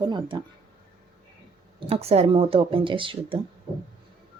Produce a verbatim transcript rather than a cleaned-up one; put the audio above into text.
వద్దాం. ఒకసారి మూత ఓపెన్ చేసి చూద్దాం.